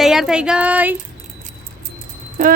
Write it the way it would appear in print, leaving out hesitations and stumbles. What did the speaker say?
તૈયાર થઈ ગઈ.